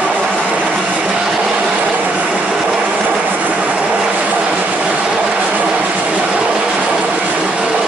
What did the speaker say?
(no speech)